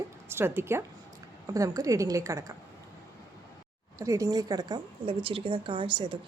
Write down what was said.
ശ്രദ്ധിക്കുക. അപ്പോൾ നമുക്ക് റീഡിങ്ങിലേക്ക് കടക്കാം. ലഭിച്ചിരിക്കുന്ന കാർഡ്സ് ഏതൊക്കെയാണ്?